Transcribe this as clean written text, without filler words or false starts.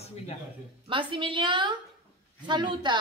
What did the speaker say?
Massimiliano, saluta.